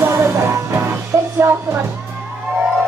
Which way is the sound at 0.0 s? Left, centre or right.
Right.